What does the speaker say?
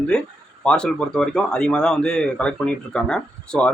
Parcel பொறுத்த வரைக்கும் அதிகமாக தான் வந்து கலெக்ட் பண்ணிகிட்டு இருக்காங்க. ஸோ.